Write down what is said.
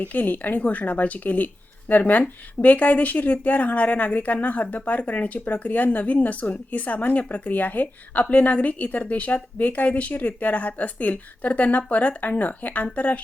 केली आणि घोषणाबाजी केली. दरम्यान, बेकायदेशीररित्या राहणाऱ्या नागरिकांना हद्दपार करण्याची प्रक्रिया नवीन नसून ही सामान्य प्रक्रिया आहे. आपले नागरिक इतर देशात बेकायदेशीररित्या राहत असतील तर त्यांना परत आणणं हे आंतरराष्ट्रीय.